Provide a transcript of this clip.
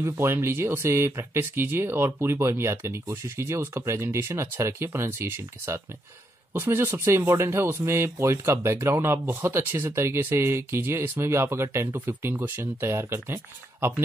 भी पोएम लीजिए, उसे प्रैक्टिस कीजिए और पूरी पोएम याद करने की कोशिश कीजिए। उसका प्रेजेंटेशन अच्छा रखिए प्रोनाउंसिएशन के साथ में। उसमें जो सबसे इंपॉर्टेंट है उसमें पोइट का बैकग्राउंड आप बहुत अच्छे से तरीके से कीजिए। इसमें भी आप अगर 10 to 15 question तैयार करते हैं अपने।